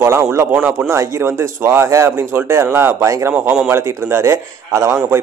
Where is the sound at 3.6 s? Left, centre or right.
Right.